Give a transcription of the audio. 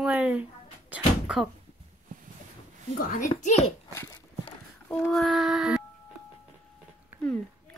정말 철컥. 이거 안 했지? 우와.